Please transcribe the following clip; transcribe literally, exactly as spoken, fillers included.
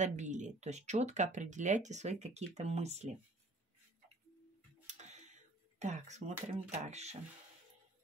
Изобилие. То есть четко определяйте свои какие-то мысли. Так, смотрим дальше.